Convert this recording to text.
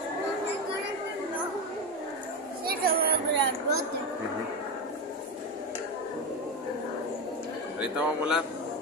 Sí, se ve grandote. Ahorita va a volar.